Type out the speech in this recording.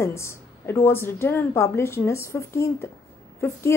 It was written and published in his 50th